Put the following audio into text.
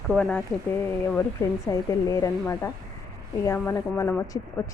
ఎక్కువ నాకైతే ఎవరు ఫ్రెండ్స్ అయితే లేరనమాట. ఇక మనకు మనం వచ్చి.